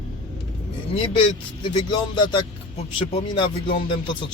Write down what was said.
Niby wygląda tak, przypomina wyglądem to, co